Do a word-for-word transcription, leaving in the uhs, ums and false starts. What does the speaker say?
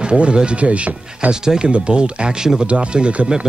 Board of Education has taken the bold action of adopting a commitment.